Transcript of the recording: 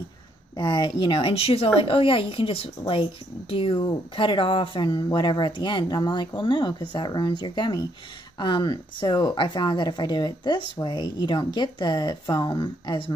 That, you know, and she was all like, oh yeah, you can just like cut it off and whatever at the end. And I'm like, well, no, because that ruins your gummy. So I found that if I do it this way, you don't get the foam as much.